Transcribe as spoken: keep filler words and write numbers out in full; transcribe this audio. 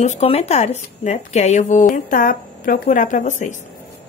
Nos comentários, né? Porque aí eu vou tentar procurar pra vocês.